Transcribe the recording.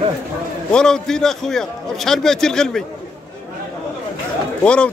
ورا ودينا أخويا بشحال بعتي الغلمي؟ ورا.